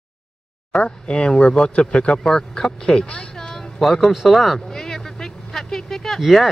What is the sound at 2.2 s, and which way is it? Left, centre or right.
Speech, centre.